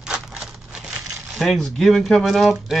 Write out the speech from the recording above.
Thanksgiving coming up,